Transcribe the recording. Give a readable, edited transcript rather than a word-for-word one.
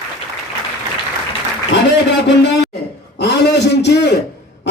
అదే కాకుండా ఆలోచించి.